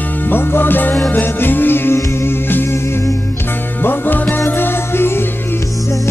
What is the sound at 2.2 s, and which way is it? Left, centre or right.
Music, left.